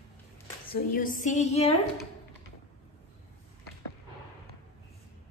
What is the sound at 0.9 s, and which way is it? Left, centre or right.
Speech, left.